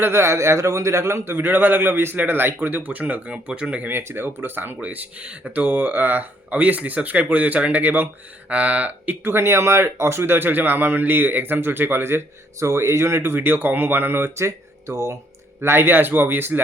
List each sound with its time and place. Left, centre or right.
0.0 s speech: right; by 3.8 s centre
3.8 s speech: right
9.2 s speech: right
15.6 s speech: right